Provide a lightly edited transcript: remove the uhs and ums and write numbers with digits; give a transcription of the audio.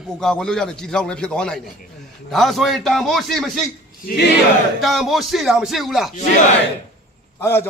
ကိုကာကွယ်လို့ရတဲ့ကျည်တောင့်လည်းဖြစ်သွားနိုင်တယ်။ဒါဆိုရင်တန်ဖိုးရှိမရှိ ရှိပါတယ်။ တန်ဖိုးရှိလားမရှိဘူးလား ရှိပါတယ်။ အဲဒါ။